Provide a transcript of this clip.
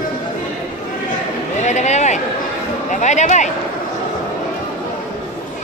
Давай, давай, давай. Давай, давай.